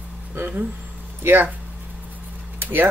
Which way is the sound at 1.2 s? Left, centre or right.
Right.